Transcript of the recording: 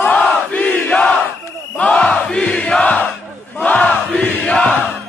Mafia! Mafia! Mafia!